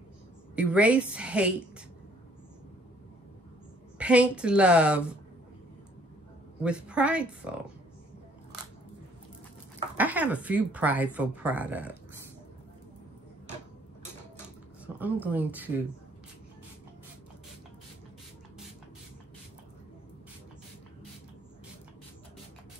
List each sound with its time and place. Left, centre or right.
0.6 s speech: centre
4.0 s speech: centre
6.6 s speech: centre
9.9 s speech: centre
15.0 s speech: centre